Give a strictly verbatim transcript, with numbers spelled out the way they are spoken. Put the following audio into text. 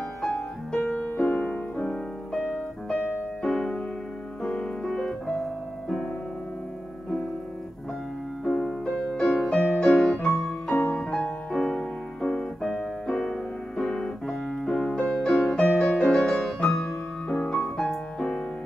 (no speech)